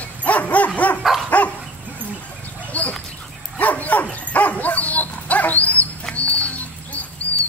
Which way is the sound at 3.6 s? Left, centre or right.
Left.